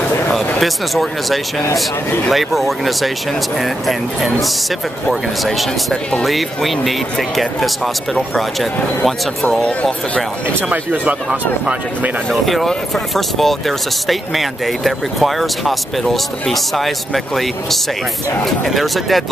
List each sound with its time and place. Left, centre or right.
0.6 s speech: centre
5.4 s speech: centre
9.6 s speech: left
10.7 s speech: right
12.3 s speech: centre